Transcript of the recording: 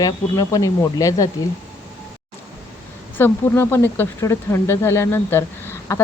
पूर्णपणे मोडल्या जातील. संपूर्णपणे कस्टर्ड थंड झाल्यानंतर आता.